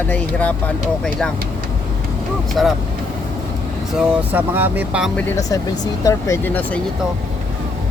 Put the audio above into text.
Nahihirapan, okay lang. Oh, sarap. So sa mga may family na 7-seater, pwede na sa inyo to.